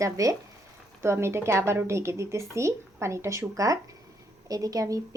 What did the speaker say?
যাবে। তো আমি এটাকে আবারও ঢেকে দিতেছি, পানিটা শুকাক। এদিকে আমি